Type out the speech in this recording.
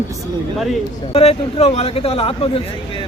మరి ఎవరైతే ఉంటారో వాళ్ళకైతే వాళ్ళ ఆత్మ తెలుసు.